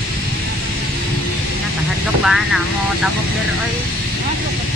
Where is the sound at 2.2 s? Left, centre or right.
Centre.